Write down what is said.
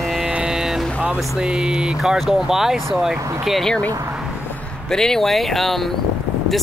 And obviously cars going by, so you can't hear me. But anyway, this